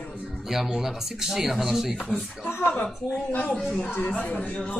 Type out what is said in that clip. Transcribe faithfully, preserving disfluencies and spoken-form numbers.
いや、もうなんかセクシーな話に聞こえてきた。母がこう思う気持ちですよ。